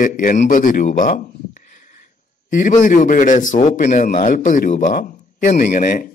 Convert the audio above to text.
80 രൂപ, 20 രൂപയുടെ സോപ്പിന് 40 രൂപ എന്നിങ്ങനെ.